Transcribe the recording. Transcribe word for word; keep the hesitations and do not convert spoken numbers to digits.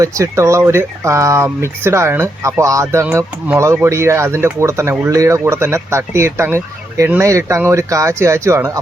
വെച്ചിട്ടുള്ള ഒരു മിക്സ്ഡ് ആണ്. അപ്പോൾ അതങ്ങ് മുളക് പൊടി അതിന്റെ കൂടെ തന്നെ ഉള്ളിയുടെ കൂടെ തന്നെ തട്ടിയിട്ടങ്ങ് എണ്ണയിലിട്ടങ്ങ് ഒരു കാച്ച് കാച്ചുവാണ്.